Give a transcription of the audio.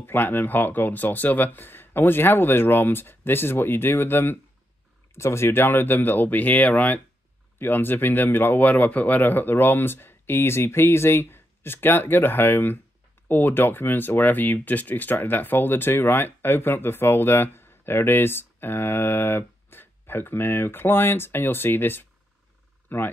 Platinum, HeartGold, and SoulSilver. And once you have all those ROMs, this is what you do with them. So obviously you download them, they'll all be here, right? You're unzipping them, you're like, well, where do I put the ROMs? Easy peasy. Just go to home, or documents, or wherever you just extracted that folder to, right? Open up the folder. There it is, Pokemon clients, and you'll see this, right?